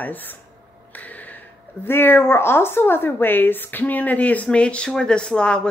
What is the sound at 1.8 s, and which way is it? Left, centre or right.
Speech, left.